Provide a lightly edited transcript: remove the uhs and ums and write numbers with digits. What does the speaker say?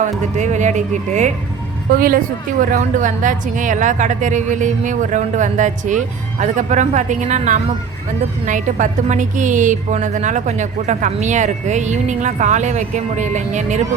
வந்துட்டு விளையாடிக்கிட்டு கோவிலை சுற்றி ஒரு ரவுண்டு வந்தாச்சுங்க. எல்லா கடை தெருவிலையுமே ஒரு ரவுண்டு வந்தாச்சு. அதுக்கப்புறம் பார்த்திங்கன்னா நம்ம வந்து நைட்டு 10 மணிக்கு போனதுனால கொஞ்சம் கூட்டம் கம்மியாக இருக்குது. ஈவினிங்லாம் காலே வைக்க முடியலைங்க. நெருப்பு.